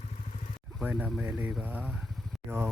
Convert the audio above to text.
ဘွဲ့နာမည်လေးပါရော။